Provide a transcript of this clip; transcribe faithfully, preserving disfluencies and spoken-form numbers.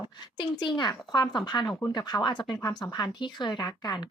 จริงๆอ่ะความสัมพันธ์ของคุณกับเขาอาจจะเป็นความสัมพันธ์ที่เคยรักกัน